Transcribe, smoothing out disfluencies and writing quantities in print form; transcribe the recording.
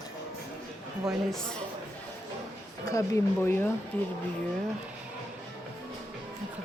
Valiz kabin boyu bir büyüğü.